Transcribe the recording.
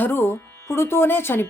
పుడుతూనే చనిపోయారు.